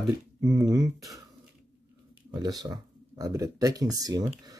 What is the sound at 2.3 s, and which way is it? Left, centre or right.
Speech, centre.